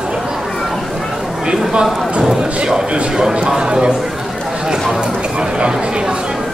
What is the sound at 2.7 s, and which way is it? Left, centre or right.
A man's voice, right.